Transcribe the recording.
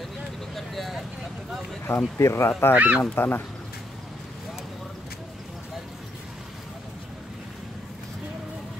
Hampir rata dengan tanah.